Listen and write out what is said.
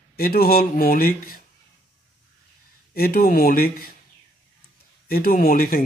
এইটো হ'ল মৌলিক, এইটো মৌলিক, এইটো মৌলিক সংখ্যা।